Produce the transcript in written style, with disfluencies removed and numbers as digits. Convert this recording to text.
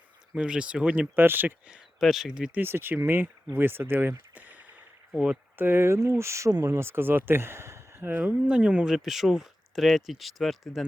Ми вже сьогодні перших 2000 ми висадили. От, ну, що можна сказати? На ньому вже пішов третій, четвертий день.